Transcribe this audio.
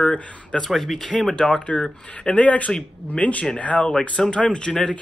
That's why he became a doctor. And they actually mention how, like, sometimes genetic